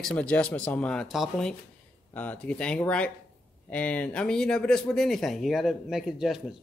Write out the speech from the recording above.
Some adjustments on my Toplink to get the angle right. And I mean, you know, but it's with anything. You got to make adjustments.